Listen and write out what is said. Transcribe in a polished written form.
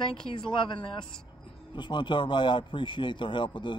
Think he's loving this. Just want to tell everybody I appreciate their help with